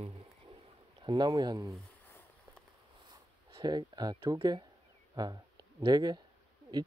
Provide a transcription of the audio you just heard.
한 나무에 한 두 개? 네 개?